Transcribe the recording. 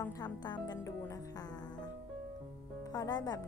องทำตามกันดูนะคะ พอได้แบบ